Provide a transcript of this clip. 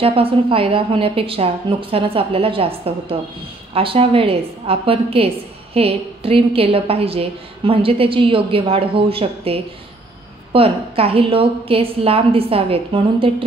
त्यापासून फायदा होण्यापेक्षा नुकसानच आपल्याला जास्त होतं. अशा वेळेस आपण केस हे ट्रिम केलं पाहिजे, म्हणजे त्याची योग्य वाढ होऊ शकते. पण काही लोक केस लांब दिसावेत म्हणून ते.